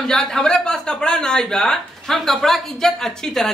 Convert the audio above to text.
हमरे पास कपड़ा ना आई बा, हम कपड़ा की इज्जत अच्छी तरह।